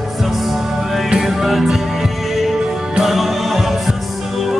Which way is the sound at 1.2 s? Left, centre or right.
Centre.